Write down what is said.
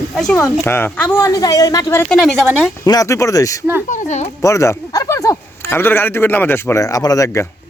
এই সুমন। হ্যাঁ। আমি অন্য যাই, ওই মাটি বাড়িতে নামে যাবা না? না, তুই পরে যাইস, পরে যা। আমি তোর গাড়ি টিকিট নামা যাস পরে, আপারা জায়গা।